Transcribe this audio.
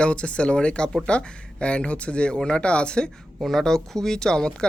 এটা হচ্ছে সালোয়ারের কাপড়টা অ্যান্ড হচ্ছে যে ওনাটা আছে, ওনাটাও খুবই চমৎকার।